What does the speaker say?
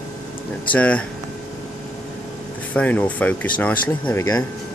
But the phone will focus nicely. There we go.